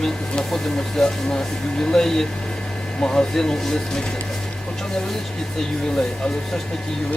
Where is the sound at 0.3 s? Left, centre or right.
Centre.